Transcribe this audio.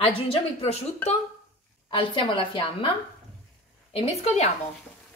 Aggiungiamo il prosciutto, alziamo la fiamma e mescoliamo.